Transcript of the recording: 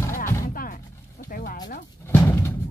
Daaih waaic loh.